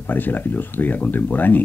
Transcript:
Parece la filosofía contemporánea.